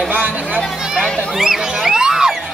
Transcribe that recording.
บ้างนะครับแล้วแต่ดวงนะครับ